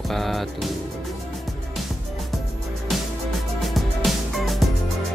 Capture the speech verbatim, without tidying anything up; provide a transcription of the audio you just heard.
Wabarakatuh.